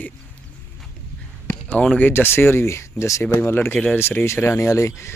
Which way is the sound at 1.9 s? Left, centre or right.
Left.